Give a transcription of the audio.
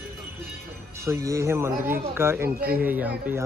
सो ये है मंदिर का एंट्री है यहाँ पे।